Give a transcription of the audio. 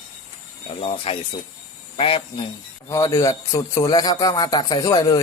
เดี๋ยวรอไข่สุกแป๊บหนึ่งพอเดือดสุดๆแล้วครับ ก็มาตักใส่ถ้วยเลย